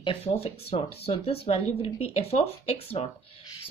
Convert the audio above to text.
f of x naught. So this value will be f of x naught.